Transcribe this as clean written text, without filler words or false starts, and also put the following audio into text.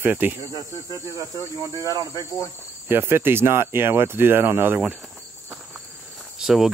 50. You go through 50, go through it. You want to do that on the big boy? Yeah, 50's not. Yeah, we'll have to do that on the other one. So we'll